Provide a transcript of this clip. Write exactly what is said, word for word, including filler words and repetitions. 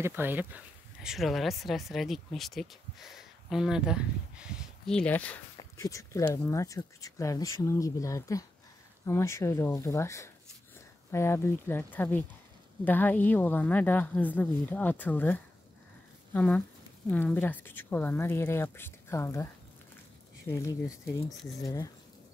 Ayırıp ayırıp şuralara sıra sıra dikmiştik. Onlar da iyiler. Küçüktüler bunlar. Çok küçüklerdi. Şunun gibilerdi. Ama şöyle oldular. Bayağı büyüdüler. Tabii daha iyi olanlar daha hızlı büyüdü. Atıldı. Ama biraz küçük olanlar yere yapıştı kaldı. Şöyle göstereyim sizlere.